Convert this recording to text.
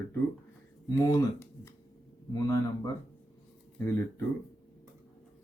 ഇട്ടു. 3, മൂന്നാം നമ്പർ ഇതിലിട്ടു.